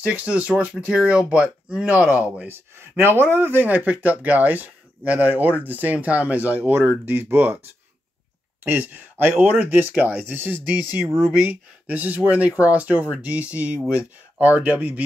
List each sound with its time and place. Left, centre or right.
0.2 s speech: right
2.4 s speech: right
8.6 s speech: right